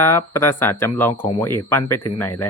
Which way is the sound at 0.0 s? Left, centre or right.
Centre.